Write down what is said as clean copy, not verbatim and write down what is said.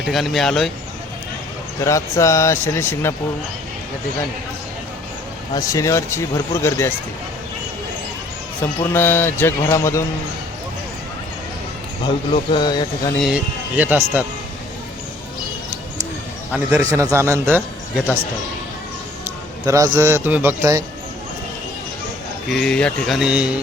ठिकाणी मी आलो आहे. तर आजचा शनी शिंगणापूर या ठिकाणी आज शनिवारची भरपूर गर्दी असते. संपूर्ण जगभरामधून भाविक लोक या ठिकाणी येत असतात आणि दर्शनाचा आनंद घेत असतात. तर आज तुम्ही बघताय की या ठिकाणी.